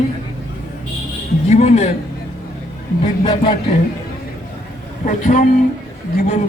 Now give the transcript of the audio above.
জীবনের বিদ্যাপাঠে প্রথম জীবন।